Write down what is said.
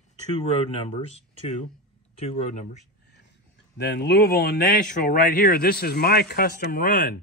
Two road numbers, two road numbers. Then Louisville and Nashville right here. This is my custom run.